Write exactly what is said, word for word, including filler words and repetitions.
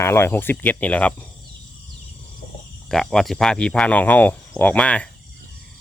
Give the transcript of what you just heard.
ร้อยหกสิบเจ็ดนี่แหละครับ กะว่าสิพาพี่พาน้องเฮาออกมา